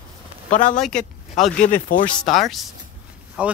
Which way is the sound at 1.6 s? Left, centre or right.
Left.